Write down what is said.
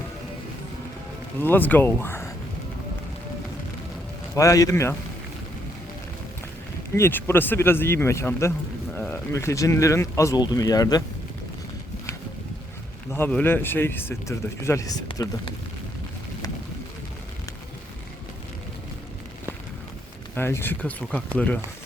Let's go. Bayağı yedim ya. İlginç. Burası biraz iyi bir mekandı. Mültecilerin az olduğu bir yerde. Daha böyle şey hissettirdi. Güzel hissettirdi. Belçika sokakları.